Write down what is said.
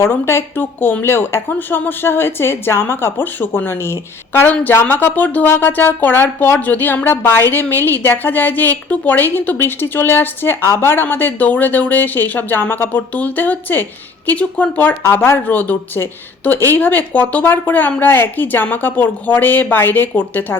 গরমটা একটু কমলেও এখন সমস্যা হয়েছে জামা কাপড় শুকোনো নিয়ে। কারণ জামা কাপড় ধোয়া কাচা করার পর যদি আমরা বাইরে মেলি, দেখা যায় যে একটু পরেই কিন্তু বৃষ্টি চলে আসছে, আবার আমাদের দৌড়ে দৌড়ে সেই সব জামা কাপড় তুলতে হচ্ছে, কিছুক্ষণ পর আবার রোদ উঠছে। তো এইভাবে কতবার করে আমরা একই জামা কাপড় ঘরে বাইরে করতে থাকব।